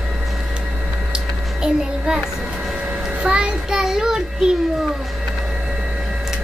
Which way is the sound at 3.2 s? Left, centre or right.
Centre.